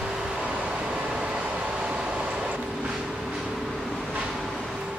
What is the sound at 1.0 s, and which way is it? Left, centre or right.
Vehicle, centre.